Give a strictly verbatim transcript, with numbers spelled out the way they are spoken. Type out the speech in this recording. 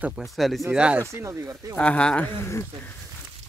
Pues felicidades. Nosotros sí nos divertimos. Ajá.